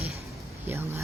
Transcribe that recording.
영하.